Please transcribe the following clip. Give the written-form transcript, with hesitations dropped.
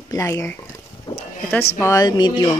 Plier. Ito small, medium.